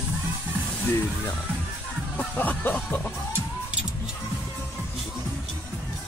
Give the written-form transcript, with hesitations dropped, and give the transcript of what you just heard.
Génial.